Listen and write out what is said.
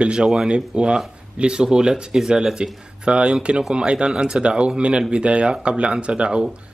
بالجوانب ولسهولة إزالته. فيمكنكم أيضا أن تضعوه من البداية قبل أن تضعوا.